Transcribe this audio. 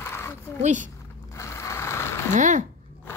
Uy. Ha?